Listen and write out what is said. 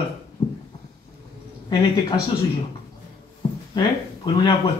En este caso soy yo. ¿Eh? Por una cuestión.